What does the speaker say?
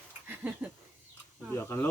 เดี๋ยวกันโล